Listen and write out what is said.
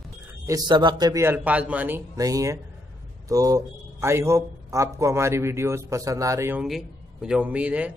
इस सबक के भी अल्फाज मानी नहीं है। तो I hope आपको हमारी वीडियोस पसंद आ रही होंगी, मुझे उम्मीद है।